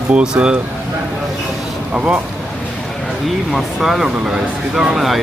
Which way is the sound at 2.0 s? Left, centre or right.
Centre.